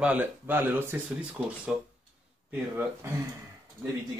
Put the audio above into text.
Vale lo stesso discorso per le viti.